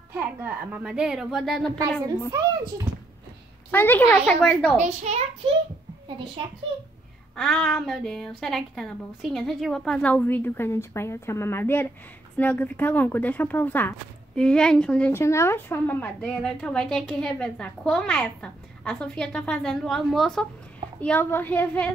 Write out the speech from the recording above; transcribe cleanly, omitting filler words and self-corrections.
Pega a mamadeira, eu vou dando pra Mas eu não sei onde. Onde que você guardou? Deixei aqui. Eu deixei aqui. Ah, meu Deus. Será que tá na bolsinha? Gente, eu vou pausar o vídeo que a gente vai achar a mamadeira. Senão que fica longo. Deixa eu pausar. Gente, a gente não achou a mamadeira, então vai ter que revezar. Começa. A Sofia tá fazendo o almoço e eu vou revezar.